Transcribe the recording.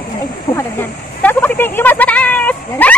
Ay, ganyan. Taas mo kasi, Pink, yung mas mataas!